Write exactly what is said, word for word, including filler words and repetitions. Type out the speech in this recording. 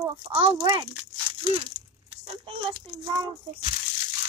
It's all red. Hmm. Something must be wrong with this.